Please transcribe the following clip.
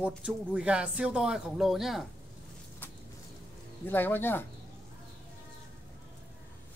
Một trụ đùi gà siêu to khổng lồ nhá. Như này các bác nhá.